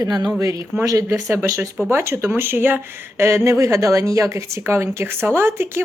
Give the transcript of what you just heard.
На Новий рік. Може, і для себе щось побачу, тому що я не вигадала ніяких цікавеньких салатиків.